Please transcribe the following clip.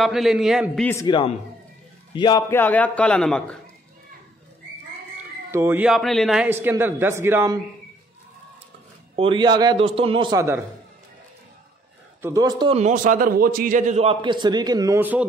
आपने लेनी है 20 ग्राम। ये आपके आ गया काला नमक, तो ये आपने लेना है इसके अंदर 10 ग्राम। और ये आ गया दोस्तों नौसादर। तो दोस्तों नौसादर वो चीज़ है जो आपके शरीर के 900